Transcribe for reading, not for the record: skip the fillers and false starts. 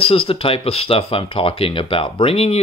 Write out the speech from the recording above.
This is the type of stuff I'm talking about, bringing you